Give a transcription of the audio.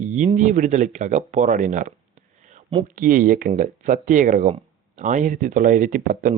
இந்திய விடுதலைக்காக போராடினார். முக்கிய இயக்கங்கள்: சத்தியாகிரகம் 1919.